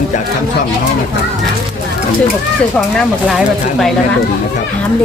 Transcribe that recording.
จากทางช่องเขานะครับ ซื้อของหน้าหมดหลายแบบสิไปแล้วนะ นะครับ ถาม